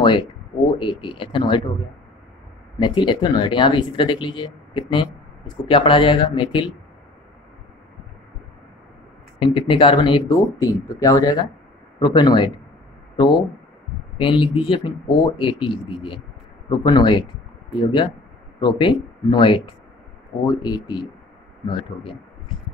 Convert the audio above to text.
OAT, ethanoate हो गया, methyl ethanoate. यहाँ भी इसी तरह देख लीजिए कितने, इसको क्या पढ़ा जाएगा, मेथिल, फिर कितने कार्बन, 1 2 3, तो क्या हो जाएगा प्रोपेनोएट, प्रोपेन लिख दीजिए, फिर OAT लिख दीजिए, प्रोपेनोएट, ये हो गया प्रोपेनोएट, OAT नोएट हो गया।